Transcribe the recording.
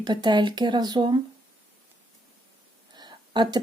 Петельки разом. А